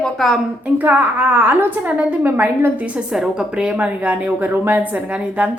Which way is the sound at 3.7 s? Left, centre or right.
Right.